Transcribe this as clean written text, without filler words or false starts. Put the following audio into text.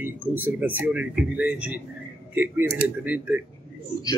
Conservazione di privilegi che qui evidentemente.